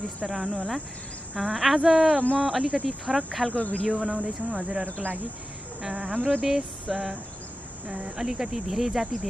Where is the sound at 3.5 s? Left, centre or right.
Left.